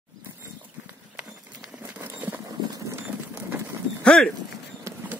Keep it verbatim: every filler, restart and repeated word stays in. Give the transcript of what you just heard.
Hey!